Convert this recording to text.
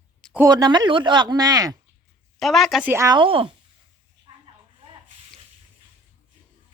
ขูดน่ะมันหลุดออกนะ แต่ว่าก็สิเอา